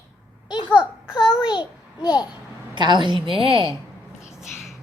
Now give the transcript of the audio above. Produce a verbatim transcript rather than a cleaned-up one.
이거 거위 네. 가을이네.